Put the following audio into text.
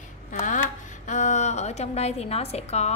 Đó, ở trong đây thì nó sẽ có.